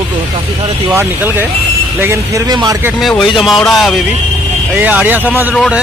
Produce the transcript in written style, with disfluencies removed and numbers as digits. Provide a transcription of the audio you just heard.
काफ़ी सारे त्यौहार निकल गए, लेकिन फिर भी मार्केट में वही जमावड़ा है अभी भी। ये आर्य समाज रोड है।